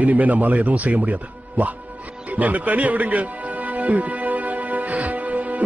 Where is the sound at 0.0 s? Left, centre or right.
Right.